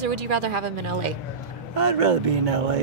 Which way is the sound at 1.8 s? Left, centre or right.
Right.